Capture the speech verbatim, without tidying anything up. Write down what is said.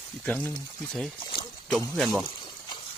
อีกครั้งหนึ่งพี่เสย จมเพื่อนบ่